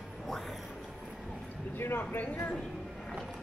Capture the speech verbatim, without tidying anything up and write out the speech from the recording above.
Did you not bring yours?